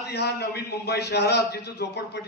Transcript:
ह्या नवीन मुंबई शहरात जिथं झोपडपट्टी.